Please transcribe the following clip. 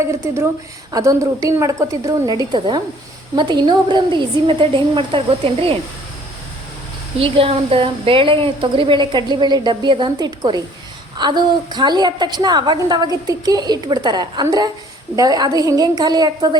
ಇರ್ತಿದ್ರು, ಅದೊಂದು ರುಟೀನ್ ಮಾಡ್ಕೋತಿದ್ರು, ನಡೀತದ. ಮತ್ತು ಇನ್ನೊಬ್ರೊಂದು ಈಸಿ ಮೆಥಡ್ ಹೆಂಗೆ ಮಾಡ್ತಾರೆ ಗೊತ್ತೇನ್ರಿ? ಈಗ ಒಂದು ಬೇಳೆ, ತೊಗರಿಬೇಳೆ, ಕಡ್ಲಿಬೇಳೆ ಡಬ್ಬಿ ಅದ ಅಂತ ಇಟ್ಕೋರಿ. ಅದು ಖಾಲಿ ಆದ ತಕ್ಷಣ ಅವಾಗಿಂದ ಅವಾಗೆ ತಿಕ್ಕಿ ಇಟ್ಬಿಡ್ತಾರೆ. ಅಂದ್ರೆ ಅದು ಹೆಂಗೆ ಹೆಂಗೆ ಖಾಲಿ ಆಗ್ತದೆ.